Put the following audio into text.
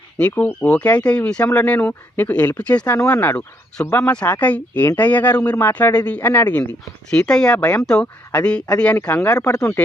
నీకు ఓకే అయితే ఈ విషయంలో నేను నీకు హెల్ప్ చేస్తాను అన్నాడు. సుబ్బమ్మ సాకై, ఏంటయ్య గారు మీరు మాట్లాడేది అని అడిగింది. సీతయ్య భయంతో అది అది అని కంగారు పడుతుంటే.